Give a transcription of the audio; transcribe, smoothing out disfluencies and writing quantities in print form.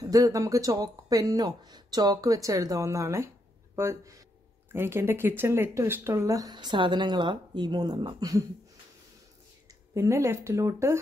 ഇത് നമുക്ക് chalk പെന്നോ chalk വെച്ച് എഴുതാവുന്നതാണ്. അപ്പോൾ എനിക്ക് എന്റെ കിച്ചണിൽ ഏറ്റവും ഇഷ്ടമുള്ള സാധനങ്ങളാണ് ഈ മൂന്നെണ്ണം. പിന്നെ ലെഫ്റ്റിലോട്ട്.